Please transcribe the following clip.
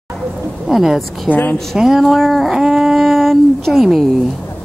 And it's Karen Chandler and Jamie.